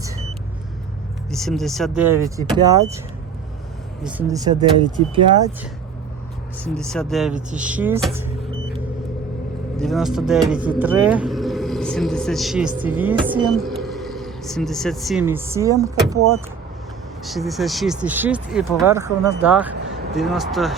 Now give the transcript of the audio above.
89,5, 89,5, 79,6, 99,3, 76,8, 77,7 капот, 66,6 і поверху у нас дах 90.